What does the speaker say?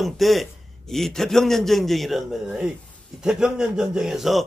때 이 태평양 전쟁이라는 말이에요. 이 태평양 전쟁에서.